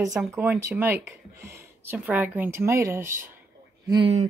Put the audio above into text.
I'm going to make some fried green tomatoes.